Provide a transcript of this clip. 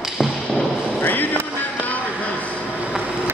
Are you doing that now? Because